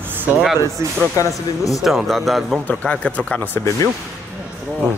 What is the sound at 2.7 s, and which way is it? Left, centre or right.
Speech, centre.